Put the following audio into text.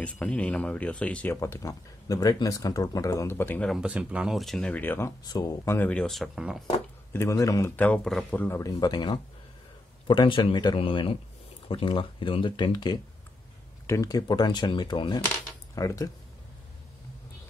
Use பண்ணி நீங்கள் நம்ம வீடியோஸை ஈஸியாக பார்த்துக்கலாம். இந்த பிரைட்னஸ் கண்ட்ரோல் பண்ணுறது வந்து பார்த்திங்கன்னா ரொம்ப சிம்பிளான ஒரு சின்ன வீடியோ தான். ஸோ வாங்க வீடியோ ஸ்டார்ட் பண்ணலாம். இதுக்கு வந்து நம்மளுக்கு தேவைப்படுற பொருள் அப்படின்னு பார்த்தீங்கன்னா பொட்டன்ஷியல் மீட்டர் ஒன்று வேணும். ஓகேங்களா? இது வந்து 10K potential metre ஒன்று. அடுத்து